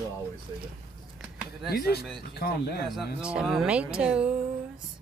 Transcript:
Always say that. Look at that. You just calm down, man. Tomatoes.